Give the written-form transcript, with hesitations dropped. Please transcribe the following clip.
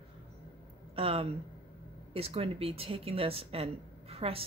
Is going to be taking this and pressing.